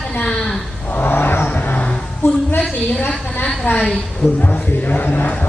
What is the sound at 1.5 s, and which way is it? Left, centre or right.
Vehicle, left.